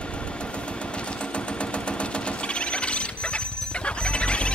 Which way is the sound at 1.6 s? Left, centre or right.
Left.